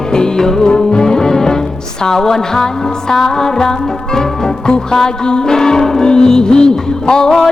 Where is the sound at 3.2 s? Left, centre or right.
Left.